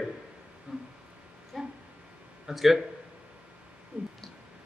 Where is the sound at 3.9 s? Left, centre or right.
Right.